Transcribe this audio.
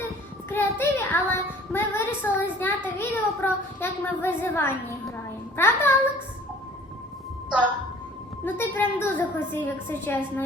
В креативі, але ми вирішили зняти відео про як ми в виживанні граємо. Правда, Алекс? Так. Ну ти прям дуже хотів, якщо чесно.